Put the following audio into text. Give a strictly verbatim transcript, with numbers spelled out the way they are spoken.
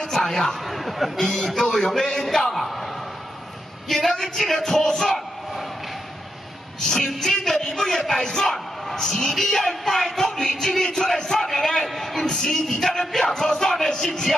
知啊，伊高雄咧演讲啊，今仔日这个初选，甚至的立委的大选，是你爱拜托李志理出来选的呢，毋是伫遮咧拼初选的，是毋是？